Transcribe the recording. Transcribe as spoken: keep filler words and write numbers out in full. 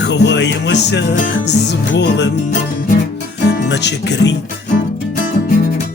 Ховаємося з болем, наче кріт.